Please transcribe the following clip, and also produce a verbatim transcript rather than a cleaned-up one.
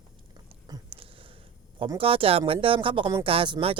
ผมก็จะเหมือนเดิมครับออกกำลังกายส่วนมาก